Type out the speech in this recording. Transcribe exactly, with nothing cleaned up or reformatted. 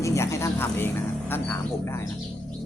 ยิ่งอยากให้ท่านทำเองนะฮะท่านถามผมได้นะ